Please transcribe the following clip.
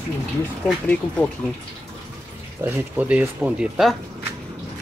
Serviço complica um pouquinho pra gente poder responder, tá?